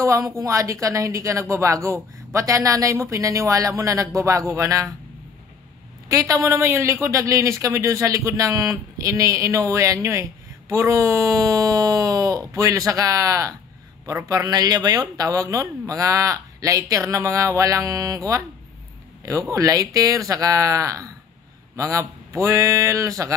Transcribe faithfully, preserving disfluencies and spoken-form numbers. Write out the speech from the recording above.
Mo kung adik ka na hindi ka nagbabago? Pati ang nanay mo, pinaniwala mo na nagbabago ka na. Kita mo naman yung likod, naglinis kami doon sa likod ng ini inuuwian nyo eh. Puro puwel saka paraphernalia ba yun? Tawag nun? Mga lighter na mga walang kuwan. Ewan ko, lighter, saka mga puwel, saka